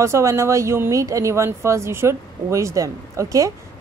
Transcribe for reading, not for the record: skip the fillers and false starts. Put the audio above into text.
Also, whenever you meet anyone, first you should wish them. Okay.